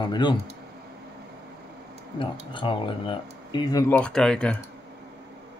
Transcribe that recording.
Mee doen. Nou, dan gaan we even naar event log kijken.